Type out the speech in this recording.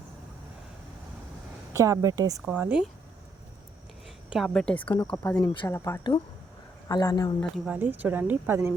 Cap పెట్టేసుకోవాలి. Cap పెట్టేసుకొని ఒక 10 నిమిషాల పాటు అలానే ఉండనివ్వాలి. చూడండి, 10 నిమిషాలు.